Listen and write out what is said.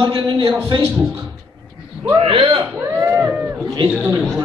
Margir inni er á Facebook? Yeah! Einn.